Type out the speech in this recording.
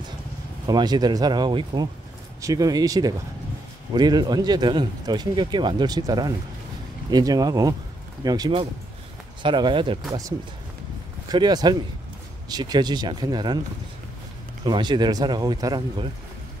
험한 시대를 살아가고 있고 지금 이 시대가 우리를 언제든 더 힘겹게 만들 수 있다라는 걸 인정하고 명심하고 살아가야 될 것 같습니다. 그래야 삶이 지켜지지 않겠냐라는 겁니다. 험한 시대를 살아가고 있다라는 걸.